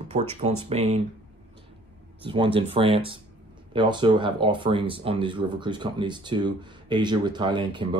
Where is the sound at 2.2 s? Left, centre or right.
Centre.